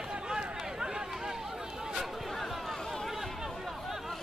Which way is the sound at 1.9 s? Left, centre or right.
Centre.